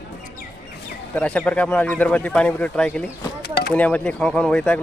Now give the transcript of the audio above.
तर अशा प्रकारे आपण आज विदर्भातली पाणीपुरी ट्राय केली. पुण्यामधली खाऊन खाऊन वैतागलो.